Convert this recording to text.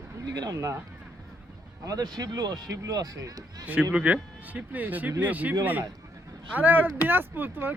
কুড়িগ্রাম না, আমাদের শিবলু, শিবলু আছে। শিবলুকে? শিপলি, শিপলি, শিপলি। ভিডিও বানায়। আরে ওটা দিনাজপুর, তোমার।